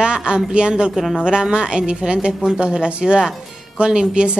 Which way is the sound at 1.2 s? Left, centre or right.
Right.